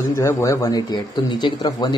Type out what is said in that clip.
जो है वो है 188। तो नीचे की तरफ।